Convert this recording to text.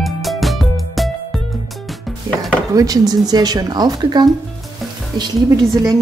Ja, die Brötchen sind sehr schön aufgegangen. Ich liebe diese Länge.